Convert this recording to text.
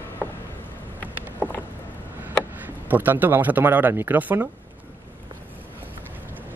Por tanto, vamos a tomar ahora el micrófono.